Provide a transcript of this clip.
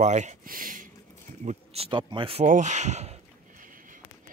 Would stop my fall.